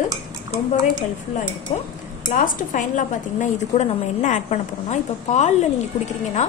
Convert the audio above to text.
ரொம்பவே ஹெல்ப்ஃபுல்லாக இருக்கும். லாஸ்ட்டு ஃபைனலாக பார்த்தீங்கன்னா இது கூட நம்ம என்ன ஆட் பண்ண போகிறோம்னா, இப்போ பாலில் நீங்கள் குடிக்கிறீங்கன்னா.